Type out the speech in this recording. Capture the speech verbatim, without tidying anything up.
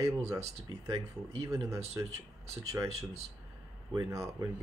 Enables us to be thankful even in those situations when, our, when